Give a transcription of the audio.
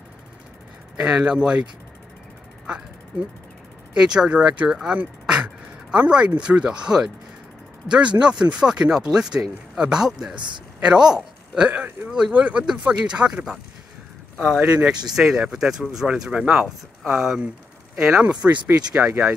And I'm like, HR director, I'm riding through the hood. There's nothing fucking uplifting about this at all. Like, what the fuck are you talking about? I didn't actually say that, but that's what was running through my mouth. And I'm a free speech guy, guys.